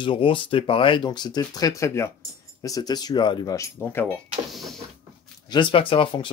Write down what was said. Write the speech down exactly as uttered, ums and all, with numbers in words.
Euros, c'était pareil, donc c'était très très bien. Et c'était celui-là à allumage, donc à voir. J'espère que ça va fonctionner.